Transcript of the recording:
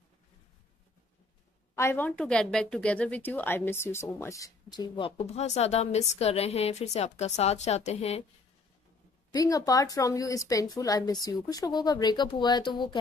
I want to get back together with you, I miss you so much. जी, वो आपको बहुत ज़्यादा miss कर रहे हैं, फिर से आपका साथ चाहते हैं। Being apart from you is painful, I miss you. कुछ लोगों का ब्रेकअप हुआ है तो वो कह